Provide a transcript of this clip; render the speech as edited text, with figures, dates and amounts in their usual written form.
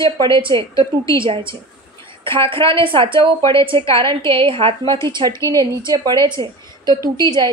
પડે છે તો તૂટી જાય છે. ખાખરાને સાચવવો પડે છે, કારણ કે એ હાથમાંથી છટકીને નીચે પડે છે તો તૂટી જાય.